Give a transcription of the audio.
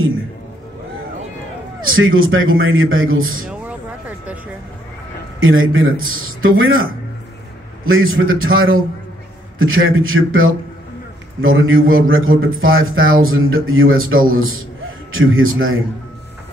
Siegel's Bagelmania Bagels. No world record this year. In 8 minutes. The winner leaves with the title, the championship belt, not a new world record, but $5,000 US to his name.